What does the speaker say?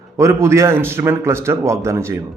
ഒരു പുതിയ instrument cluster വാഗ്ദാനം ചെയ്യുന്നു.